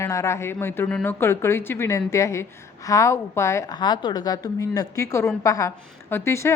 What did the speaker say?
येणार आहे. मैत्रिणींनो, कळकळीची विनंती आहे, हा उपाय, हा तोडगा तुम्ही नक्की करून पहा. अतिशय.